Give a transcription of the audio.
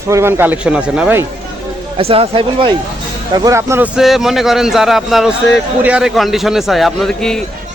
পরিমাণ কালেকশন আছে না ভাই? আচ্ছা সাইফুল ভাই, তারপরে আপনার হচ্ছে মনে করেন যারা আপনার হচ্ছে কুরিয়ারে কন্ডিশনে চায়, আপনাদের কি?